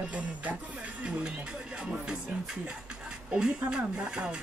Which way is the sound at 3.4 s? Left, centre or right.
Centre.